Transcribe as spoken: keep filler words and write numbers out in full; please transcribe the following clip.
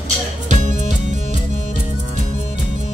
(no speech)